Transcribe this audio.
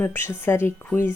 Przy serii quiz.